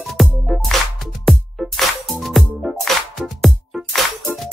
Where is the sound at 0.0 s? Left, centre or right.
Centre.